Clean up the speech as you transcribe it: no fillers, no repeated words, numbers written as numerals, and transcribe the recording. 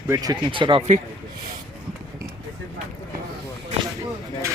Bedsheet mixer Rafi.